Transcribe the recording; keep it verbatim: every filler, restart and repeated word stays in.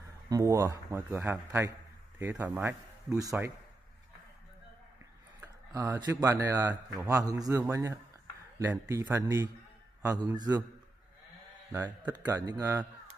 Mua ở ngoài cửa hàng thay thế thoải mái, đuôi xoáy. À, chiếc bàn này là hoa hướng dương bác nhé, đèn Tiffany, hoa hướng dương. Đấy, tất cả những uh,